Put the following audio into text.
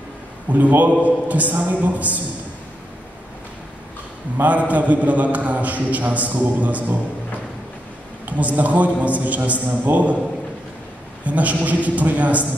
У Львові той самий Бог всюди. Марта вибрала кращу частку, бо була з Богом. Тому знаходьмо цей час на Бога, і в нашому житті проясниться.